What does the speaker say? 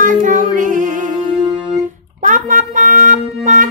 বাজাও রে। পা পা পা।